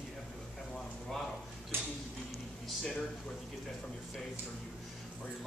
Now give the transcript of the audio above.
You have to have a lot of bravado. It just means you need to be centered, whether you get that from your faith or your